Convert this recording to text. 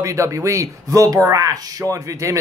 WWE, The Brash Sean Entertainment.